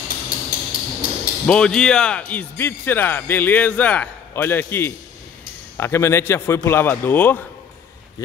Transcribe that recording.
Bom dia, Svizzera, beleza? Olha aqui, a caminhonete já foi pro lavador.